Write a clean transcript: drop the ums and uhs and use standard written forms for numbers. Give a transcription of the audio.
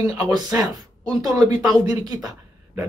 Ourselves, untuk lebih tahu diri kita. Dan